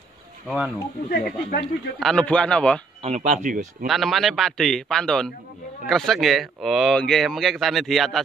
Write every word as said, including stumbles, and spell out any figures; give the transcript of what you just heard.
Oh, anu. Anu buah napa? Anu padi, Gus. Tanemane padi, pantun. Kresek nggih. Oh, nggih, mengke kesane di atas.